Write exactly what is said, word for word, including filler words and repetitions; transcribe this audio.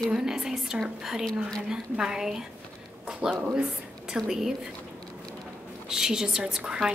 Soon as I start putting on my clothes to leave, she just starts crying.